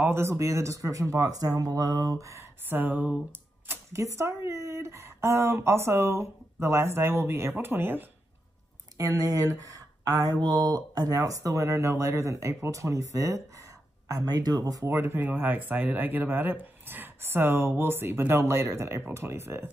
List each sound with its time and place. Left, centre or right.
0.0 s speech: right
2.7 s speech: right
3.3 s typewriter: right
3.9 s speech: right
8.9 s speech: right
14.9 s speech: right